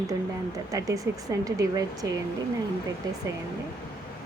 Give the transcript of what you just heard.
ఉండే అంత. 36 అంటే డివైడ్ చేయండి, 9 పెట్టేసేయండి.